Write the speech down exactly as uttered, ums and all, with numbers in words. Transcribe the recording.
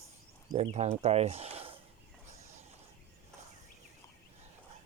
เดินทางไกล